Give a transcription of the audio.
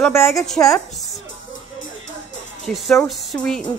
Little bag of chips. She's so sweet and